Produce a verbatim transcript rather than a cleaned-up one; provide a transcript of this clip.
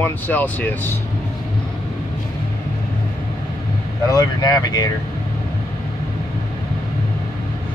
One Celsius. Gotta love your navigator.